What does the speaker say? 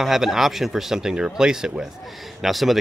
Have an option for something to replace it with. Now, some of the